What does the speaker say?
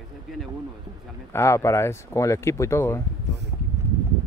Viene uno especialmente. Ah, para eso, con el equipo y todo, ¿eh? Todo el equipo.